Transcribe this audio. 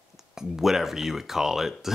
whatever you would call it.